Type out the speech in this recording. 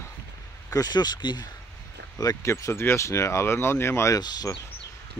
Kościuszki, lekkie przedwiośnie, ale no nie ma jeszcze.